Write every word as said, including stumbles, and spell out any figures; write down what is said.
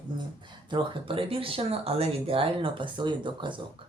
Трохи перебільшено, але ідеально пасує до казок.